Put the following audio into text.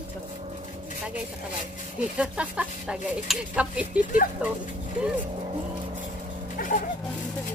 Tagay sa kamay. Tagay. Kape.